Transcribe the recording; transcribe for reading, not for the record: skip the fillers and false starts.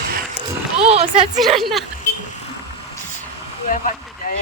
ಓ ಸಚಿನ್ ಅಣ್ಣ.